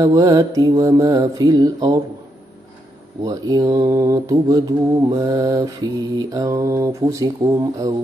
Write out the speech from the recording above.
وما في الأرض وإن تبدوا ما في أنفسكم أو.